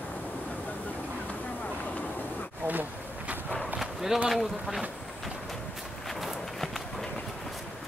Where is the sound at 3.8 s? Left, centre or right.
Centre.